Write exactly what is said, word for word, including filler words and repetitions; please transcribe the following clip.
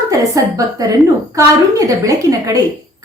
ಸದ್ಭಕ್ತರನ್ನು ಕಾರುಣ್ಯದ ಬೆಳಕಿನ ಕಡೆ.